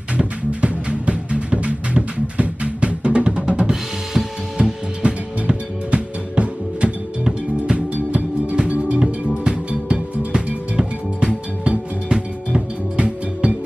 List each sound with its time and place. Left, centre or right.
0.2 s music: right